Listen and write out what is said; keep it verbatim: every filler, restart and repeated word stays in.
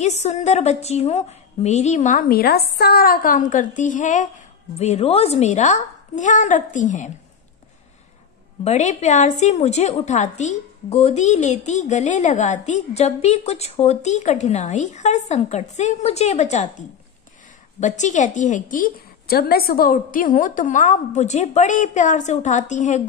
सुंदर बच्ची हूँ। मेरी माँ मेरा सारा काम करती है, वे रोज मेरा ध्यान रखती हैं। बड़े प्यार से मुझे उठाती, गोदी लेती, गले लगाती, जब भी कुछ होती कठिनाई, हर संकट से मुझे बचाती। बच्ची कहती है कि जब मैं सुबह उठती हूँ तो माँ मुझे बड़े प्यार से उठाती है।